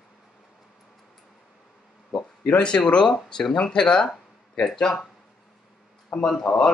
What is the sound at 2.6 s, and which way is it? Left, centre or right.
Speech, left.